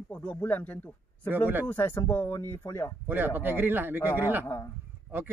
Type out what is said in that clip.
2 bulan macam tu. Sebelum tu saya sembur ni folia. Folia pakai green lah, pakai green lah. Okey.